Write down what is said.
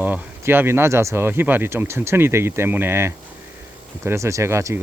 기압이 낮아서 휘발이 좀 천천히 되기 때문에 그래서 제가 지금.